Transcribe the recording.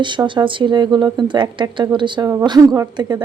শশা ছিল, এগুলো কিন্তু একটা একটা করে সব ঘর থেকে।